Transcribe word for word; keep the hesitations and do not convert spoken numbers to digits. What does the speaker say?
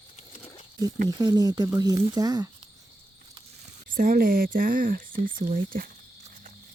เฮ็ดนี่ใครแน่แต่บ่เห็นจ้า สาวแหล่จ้าสวยๆจ้ะ